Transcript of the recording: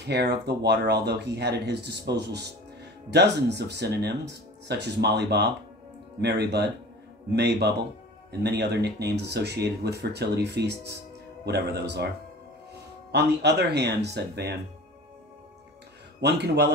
Care of the water, although he had at his disposal dozens of synonyms, such as Molly Bob, Mary Bud, May Bubble, and many other nicknames associated with fertility feasts, whatever those are. On the other hand, said Van, one can well